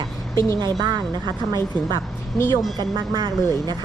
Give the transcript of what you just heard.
เป็นยังไงบ้างนะคะทำไมถึงแบบนิยมกันมาก ๆ เลยนะคะ